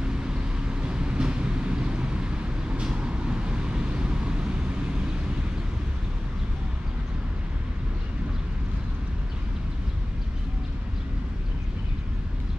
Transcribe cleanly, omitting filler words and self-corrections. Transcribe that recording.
(no speech)